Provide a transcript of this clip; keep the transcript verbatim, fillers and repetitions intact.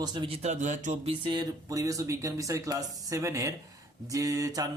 প্রশ্ন বিচিত্রা দু হাজার চব্বিশের পরিবেশ ও বিজ্ঞান বিষয় ক্লাস সেভেনের যে চার।